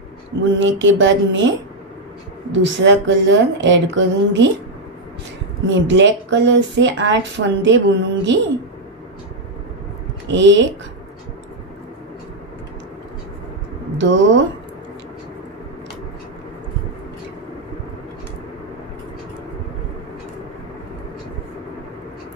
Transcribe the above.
बुनने के बाद मैं दूसरा कलर ऐड करूंगी। मैं ब्लैक कलर से 8 फंदे बुनूंगी। 1, 2,